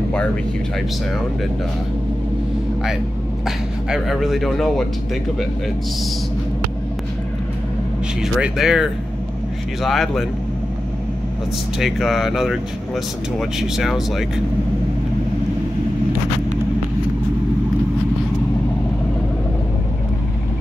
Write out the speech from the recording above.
Barbecue type sound, and I really don't know what to think of it. She's right there. She's idling. Let's take another listen to what she sounds like.